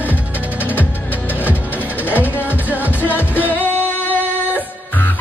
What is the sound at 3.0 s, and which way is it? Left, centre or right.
Music, left.